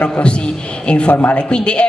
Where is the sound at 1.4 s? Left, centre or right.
Left.